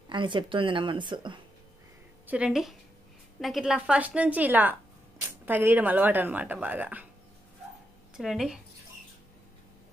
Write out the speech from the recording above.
అని చెప్తుంది నా మనసు. చూడండి, నాకు ఇట్లా ఫస్ట్ నుంచి ఇలా తగిలియడం అలవాటు అనమాట బాగా. చూడండి.